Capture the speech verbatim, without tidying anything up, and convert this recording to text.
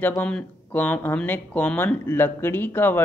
जब हम हमने कॉमन लकड़ी का।